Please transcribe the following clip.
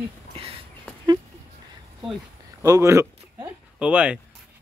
কই? ও গরু। হ্যাঁ? ও ভাই।